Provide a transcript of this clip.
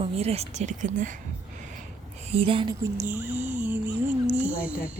Mummy rest എടുക്കുന്ന ഇതാണ് കുഞ്ഞേ, ഇത് കുഞ്ഞി.